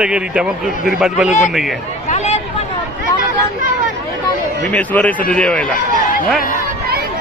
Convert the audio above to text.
घरी, त्यामुळे घरी भाजीपाला कोण नाही आहे. मी मेसवर आहे सध्या जेवायला. हा.